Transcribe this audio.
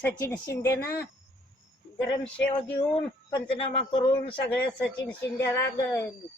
सचिन शिंदेनं गरम सेवा घेऊन पंचनामा करून सगळ्या सचिन शिंदेला.